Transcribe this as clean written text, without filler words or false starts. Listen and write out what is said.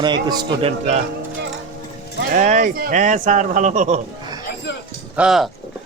অনেক স্টুডেন্টরা। এই হ্যাঁ স্যার ভালো। হ্যাঁ।